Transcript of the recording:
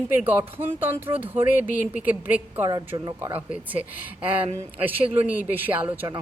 বিএনপির গঠনতন্ত্র ধরে বিএনপিকে ব্রেক করার জন্য করা হয়েছে, সেগুলো নিয়েই বেশি আলোচনা।